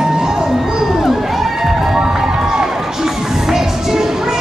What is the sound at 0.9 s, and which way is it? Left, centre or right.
Crowd, centre.